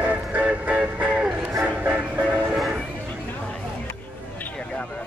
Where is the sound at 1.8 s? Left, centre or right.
Right.